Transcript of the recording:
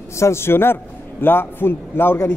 Sancionar la organización.